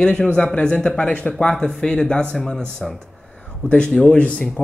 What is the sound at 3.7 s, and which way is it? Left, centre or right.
Speech, left.